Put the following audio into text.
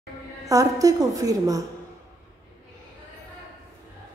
Arte con firma.